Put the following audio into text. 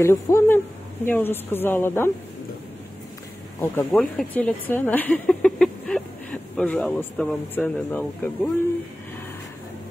Телефоны, я уже сказала, да? Да. Алкоголь хотели цены. Пожалуйста, вам цены на алкоголь.